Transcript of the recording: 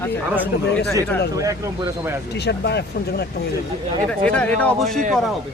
আরো সুন্দর হবে। একরকম করে সবাই আসবে। টি শার্ট বা এফোন যখন একটা হয়ে যাবে। এটা অবশ্যই করা হবে।